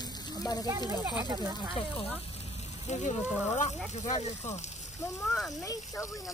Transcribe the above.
ဘၣ်န့ၣ်က့ၤလီၤခီက့ၤအစဲးခီ, က့ၤကီးလီၤ က့ၤကီး.